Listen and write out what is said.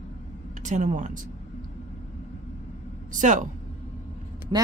Ten of Wands. So,